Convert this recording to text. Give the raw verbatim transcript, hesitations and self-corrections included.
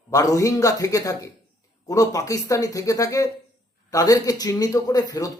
বা রোহিঙ্গা থেকে থাকে, কোনো পাকিস্তানি থেকে থাকে, তাদেরকে চিহ্নিত করে ফেরত।